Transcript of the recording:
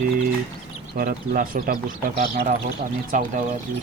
परत LaSota booster करणार आहोत आणि 14व्या दिवशी.